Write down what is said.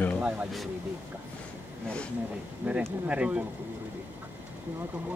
Laivajuridiikka. Merenkulkujuridiikka.